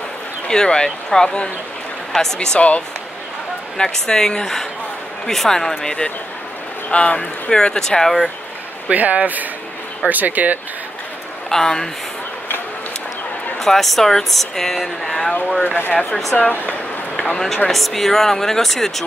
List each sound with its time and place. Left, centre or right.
0.5 s speech: centre
3.7 s a man's voice: centre
8.8 s speech: right
11.4 s speech: centre
13.6 s speech: centre
15.6 s speech: left
15.9 s a man's voice: left
17.2 s a man's voice: centre